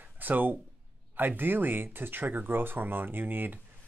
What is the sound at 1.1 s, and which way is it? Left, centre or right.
Speech, right.